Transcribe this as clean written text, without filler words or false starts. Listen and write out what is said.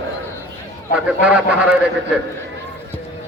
তাকে কড়া পাহারায় রেখেছেন।